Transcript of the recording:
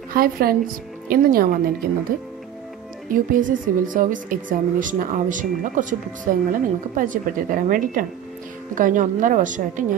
Hi friends, ഇന്ന് ഞാൻ വന്നിരിക്കുന്നത് UPSC civil service എക്സാമിനേഷന് ആവശ്യമുള്ള കുറച്ച് പുസ്തകങ്ങൾ നിങ്ങൾക്ക് പരിചയപ്പെടുത്തി തരാൻ വേണ്ടിയിട്ടാണ്. കഴിഞ്ഞ 1.5 വർഷമായിട്ട് ഞാൻ